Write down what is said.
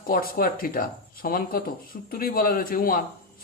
Cot square theta সমান কত? সূত্রই বলা রয়েছে 1।